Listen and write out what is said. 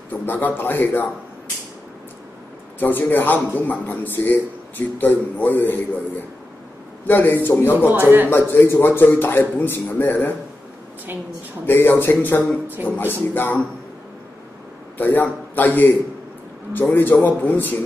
同大家打氣啦。就算你考唔到文憑試，絕對唔可以氣餒嘅，因為你仲有個最唔係你仲有最大嘅本錢係咩咧？青春。你有青春同埋時間。第一，第二，仲你仲有個本錢。